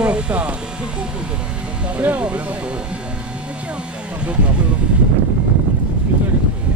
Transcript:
Jo.